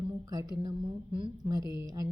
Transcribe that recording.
కఠినము, మరి.